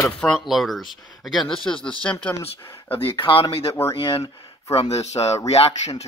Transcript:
Of front loaders. Again, this is the symptoms of the economy that we're in from this reaction to